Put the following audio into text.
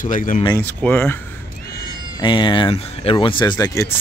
To like the main square, and everyone says like it's